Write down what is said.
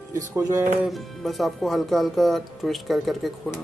इसको जो है बस आपको हल्का हल्का ट्विस्ट कर करके खोलना।